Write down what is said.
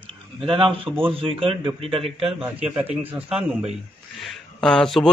मेरा नाम Subodh Juikar, deputy director, भारतीय पैकेजिंग संस्थान, मुंबई। सुबोध।